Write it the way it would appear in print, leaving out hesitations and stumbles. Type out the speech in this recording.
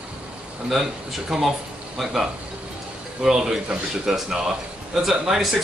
And then it should come off like that. We're all doing temperature tests now. That's at 96.